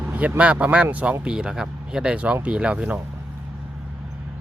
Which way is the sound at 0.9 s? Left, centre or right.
Centre.